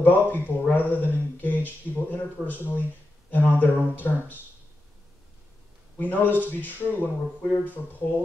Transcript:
About people rather than engage people interpersonally and on their own terms. We know this to be true when we're queried for polls.